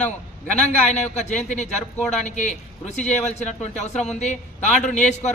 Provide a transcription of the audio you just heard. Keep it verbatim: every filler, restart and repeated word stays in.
ఘనంగా ఆయన యొక్క జయంతిని జరుపుకోవడానికి కృషి చేయవలసినటువంటి అవసరం ఉంది. తాండూరు నియోజకవర్గ.